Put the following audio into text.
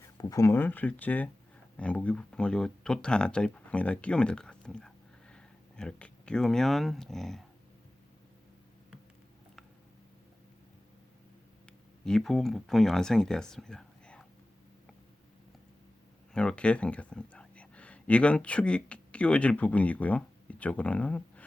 부품을 실제 무기 부품을 요 도트 하나짜리 부품에다 끼우면 될 것 같습니다. 이렇게 끼우면 이 부분 부품이 완성이 되었습니다. 이렇게 생겼습니다. 이건 축이 끼워질 부분이고요. 이쪽으로는.